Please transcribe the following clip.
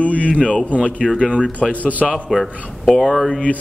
You know, like you're going to replace the software, or you